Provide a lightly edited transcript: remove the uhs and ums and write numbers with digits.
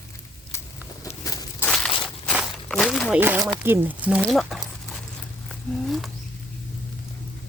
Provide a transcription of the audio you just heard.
โอ้ยหอยอีหยังมากินหนูเนาะ